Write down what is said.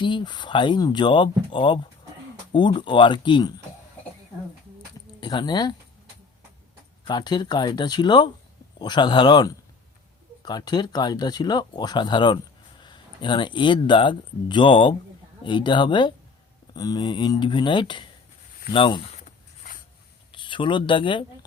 Fine job of wood working. এখানে কাঠের কাজটা ছিল অসাধারণ। কাঠের কাজটা ছিল অসাধারণ। এখানে এর দাগ জব, এইটা হবে ইনডিফিনাইট নাউন। 16-র দাগে।